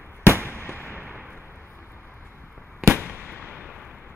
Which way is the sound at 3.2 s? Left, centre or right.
Left.